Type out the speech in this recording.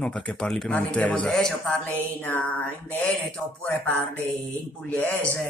Perché parli Parli in piemontese. piemontese o parli in veneto oppure parli in pugliese.